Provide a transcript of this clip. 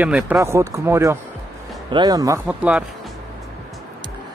Проход к морю, район Махмутлар.